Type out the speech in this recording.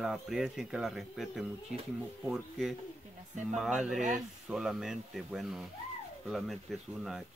La aprecien, que la respeten muchísimo, porque madre solamente, bueno, solamente es una.